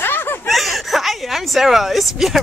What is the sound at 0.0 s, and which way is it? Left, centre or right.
Snicker, left.